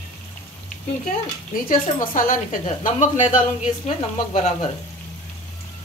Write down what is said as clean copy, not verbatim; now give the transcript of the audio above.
क्योंकि नीचे से मसाला निकल जाए। नमक नहीं डालूंगी इसमें, नमक बराबर है।